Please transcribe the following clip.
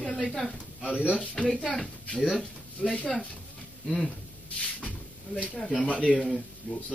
Later. Later? Later. Later? Later. Later. Come back there, man.